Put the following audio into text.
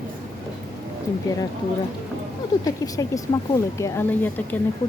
Температура. Ну, тут такі всякі смаколики, але я таке не хочу.